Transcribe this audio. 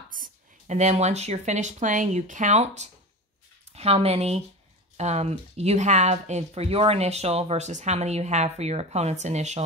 And then once you're finished playing, you count how many you have for your initial versus how many you have for your opponent's initial.